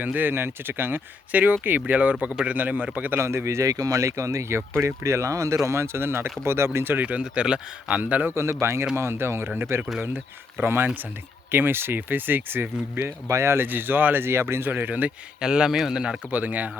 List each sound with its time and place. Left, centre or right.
0.0 s speech: right
3.2 s speech: right
3.7 s speech: right
5.6 s speech: right
7.2 s speech: centre
8.4 s speech: right
13.2 s speech: right
15.4 s a man's voice: centre
16.3 s speech: right